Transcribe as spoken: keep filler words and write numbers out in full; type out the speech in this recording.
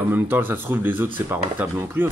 En même temps, ça se trouve, les autres, c'est pas rentable non plus.